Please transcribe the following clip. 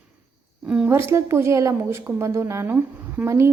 ಹೊರ್ಸ್ಲದ ಪೂಜೆ ಎಲ್ಲ ಮುಗಿಸ್ಕೊಂಬಂದು ನಾನು ಮನೆ.